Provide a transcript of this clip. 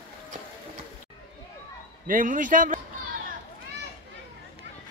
مهمونش هم.